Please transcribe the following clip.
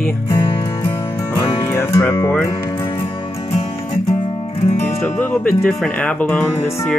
On the fretboard. Used a little bit different abalone this year.